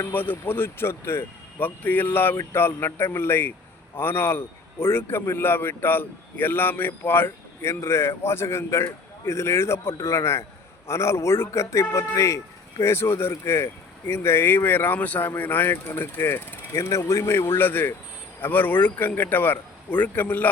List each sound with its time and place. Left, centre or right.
0.1 s a man's voice: left
16.7 s a man's voice: left